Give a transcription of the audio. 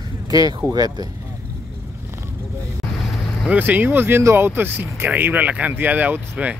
Qué juguete. Amigos, seguimos viendo autos, es increíble la cantidad de autos. Ve.